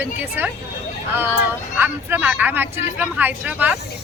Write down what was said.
Sir. I'm actually from Hyderabad.